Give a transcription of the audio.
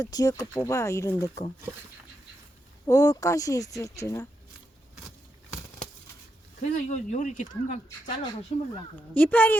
뒤에 거 뽑아, 이런 데 거. 오, 가시 있었구나. 그래서 이거 요렇게 동강 잘라서 심으려고. 이파리.